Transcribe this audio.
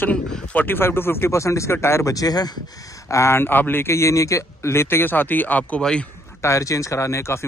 45 to 50% इसके tyre बचे हैं। एंड आप लेके ये नहीं है कि लेते के साथ ही आपको भाई टायर चेंज कराने हैं, काफ़ी।